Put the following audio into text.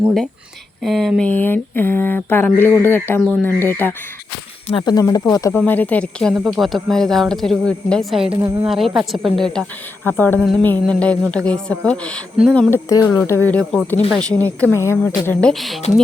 കൂടെ മേയാൻ പറമ്പിൽ കൊണ്ട് കെട്ടാൻ പോകുന്നുണ്ട് കേട്ടോ. അപ്പം നമ്മുടെ പോത്തപ്പന്മാരെ തിരക്കി വന്നപ്പോൾ പോത്തപ്പന്മാർ ഇതാ അവിടുത്തെ ഒരു വീടിന്റെ സൈഡിൽ നിന്ന് നിറയെ പച്ചപ്പുണ്ട് കേട്ടോ. അപ്പോൾ അവിടെ നിന്ന് മേയുന്നുണ്ടായിരുന്നു കേട്ടോ ഗൈസ്. അപ്പോൾ ഇന്ന് നമ്മുടെ ഇത്രയേ ഉള്ളൂ കേട്ടോ വീഡിയോ. പോത്തിനെയും പശുവിനെയൊക്കെ മേയാൻ വിട്ടിട്ടുണ്ട്. ഇനി.